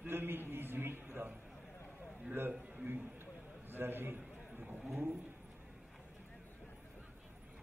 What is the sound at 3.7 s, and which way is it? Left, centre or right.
Speech, right.